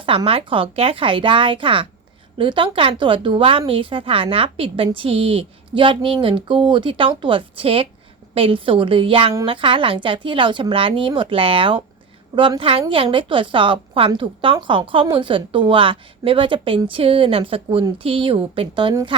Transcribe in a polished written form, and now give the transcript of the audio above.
สามารถขอแก้ไขได้ค่ะ หรือต้องการตรวจดูว่ามีสถานะปิดบัญชี ยอดหนี้เงินกู้ที่ต้องตรวจเช็ค เป็นศูนย์หรือยังนะคะ หลังจากที่เราชำระหนี้หมดแล้ว รวมทั้งยังได้ตรวจสอบความถูกต้องของข้อมูลส่วนตัว ไม่ว่าจะเป็นชื่อนามสกุลที่อยู่เป็นต้นค่ะ